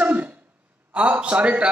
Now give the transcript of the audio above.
है। आप सारे।